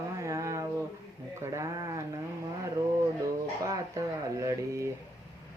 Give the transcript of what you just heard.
આવો મુખડાન મરોડો પાતલડી.